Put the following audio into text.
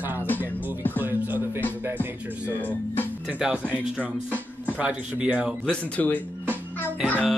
Kinds, again, movie clips, other things of that nature. So 10,000 Angstroms, the project should be out. Listen to it and